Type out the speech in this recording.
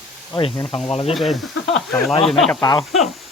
โอ้ยเงินของวรวิทย์เอง200อยู่ในกระเป๋า